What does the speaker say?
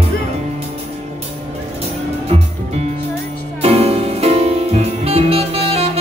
(no speech)